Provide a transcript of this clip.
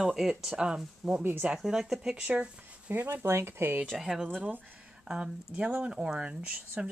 It won't be exactly like the picture. Here's my blank page. I have a little yellow and orange, so I'm